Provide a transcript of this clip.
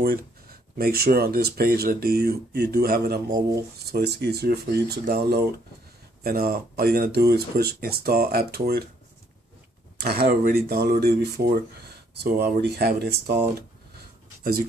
Make sure on this page that you do have it on mobile, so it's easier for you to download. And all you're gonna do is push install Aptoide. I have already downloaded it before, so I already have it installed. As you